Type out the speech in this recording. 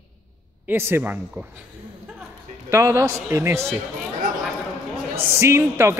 Ese banco. Todos en ese. Sin tocar.